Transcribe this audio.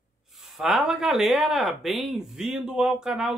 Fala galera, bem-vindo ao canal.